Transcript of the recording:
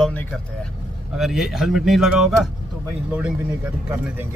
नहीं करते हैं। अगर ये हेलमेट नहीं लगा होगा तो भाई लोडिंग भी नहीं करने देंगे।